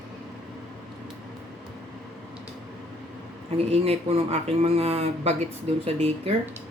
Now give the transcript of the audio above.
Ang iingay po ng aking mga bagets doon sa daycare.